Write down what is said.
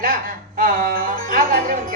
ಹಾಗಾದ್ರೆ ಒಂದ್.